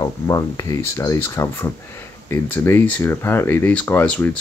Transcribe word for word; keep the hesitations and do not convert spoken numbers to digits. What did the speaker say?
Monkeys. Now these come from Indonesia, and apparently these guys were